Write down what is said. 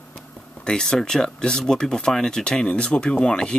They search up. This is what people find entertaining. This is what people want to hear.